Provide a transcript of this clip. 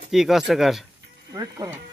কি কষ্টকর? ওয়েট করো।